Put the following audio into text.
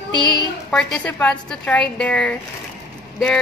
The participants to try their